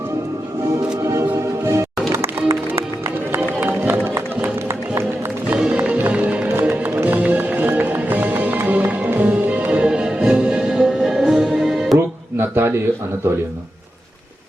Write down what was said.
Рук Наталію Анатоліївну.